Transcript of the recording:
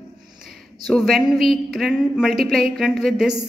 So when we multiply current with this